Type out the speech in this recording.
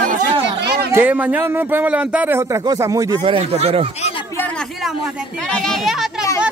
Que mañana no nos podemos levantar es otra cosa muy diferente, pero... La pierna sí la vamos a sentir. Pero ya es otra cosa.